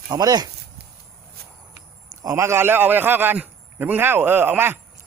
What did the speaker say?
ออกมาดิ ออกมาก่อนแล้วออกไปจากข้อก่อนเดี๋ยวมึงเข้า เออ ออกมา